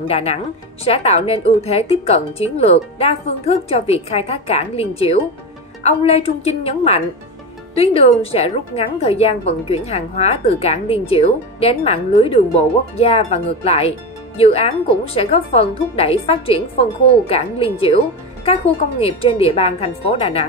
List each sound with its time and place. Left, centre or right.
0.1 s a woman's voice: left